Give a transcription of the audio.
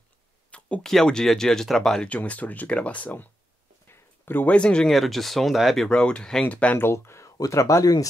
O que é o dia a dia de trabalho de um estúdio de gravação? Para o ex-engenheiro de som da Abbey Road, Hank Bendel, o trabalho em